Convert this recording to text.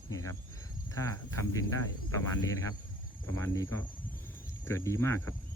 นี่ครับ ถ้าทำดินได้ประมาณนี้นะครับ ประมาณนี้ก็ เกิดดีมากครับ